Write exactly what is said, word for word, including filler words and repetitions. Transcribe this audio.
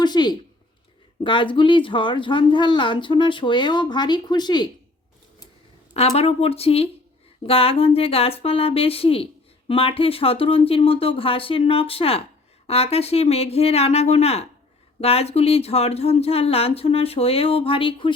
খুশি। গাছগুলি ঝড় ঝঞ্ঝার লাঞ্ছনা সয়েও ভারী খুশি। আবারও পড়ছি। গাগঞ্জে গাছপালা বেশি, মাঠে শতরঞ্জির মতো ঘাসের নকশা, আকাশে মেঘের আনাগোনা, গাছগুলি ঝড় ঝঞ্ঝার লাঞ্ছনা সয়েও ভারী খুশি।